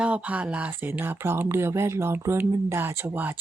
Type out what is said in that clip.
จ้าพาลาเสนาพร้อมเรือแวดล้อมล้วนบรรดาชวา